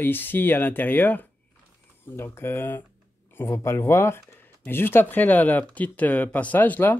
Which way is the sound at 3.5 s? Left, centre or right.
Left.